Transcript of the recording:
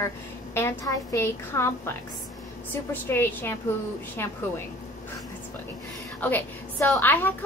Anti-Fade Complex Super Straight Shampoo Shampooing. That's funny. Okay, so I had come